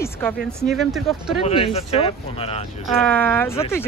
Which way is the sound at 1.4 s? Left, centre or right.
Centre.